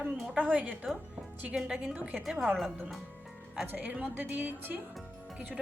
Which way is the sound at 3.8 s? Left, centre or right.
Centre.